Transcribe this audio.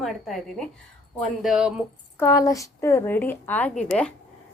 ಮಾಡ್ತಾ ಇದ್ದೀನಿ. ಒಂದು ಮುಕ್ಕಾಲಷ್ಟು ರೆಡಿ ಆಗಿದೆ.